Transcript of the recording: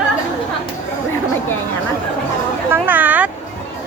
ทำไมแกงั้นอะ น้องนัท